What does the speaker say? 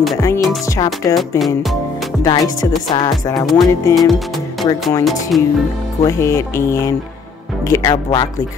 The onions chopped up and diced to the size that I wanted them. We're going to go ahead and get our broccoli.